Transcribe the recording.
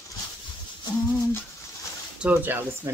Told y'all it's been